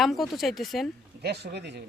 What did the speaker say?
দাম কত চাইতেছেন? 150 করে দিয়েছে।